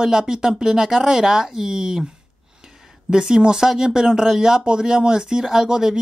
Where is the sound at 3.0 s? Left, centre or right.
Centre.